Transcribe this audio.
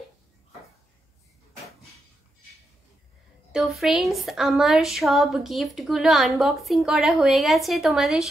তো ফ্রেন্ডস, আমার সব গিফটগুলো আনবক্সিং করা হয়ে গেছে। তোমাদের